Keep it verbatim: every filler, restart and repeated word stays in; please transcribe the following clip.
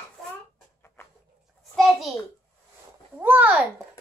Steady. One.